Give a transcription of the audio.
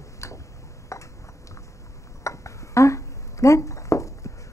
Ah, Gan.